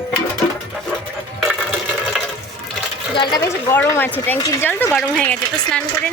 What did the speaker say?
জলটা বেশ গরম আছে, ট্যাঙ্কির জল তো গরম হয়ে গেছে, তো স্নান করে।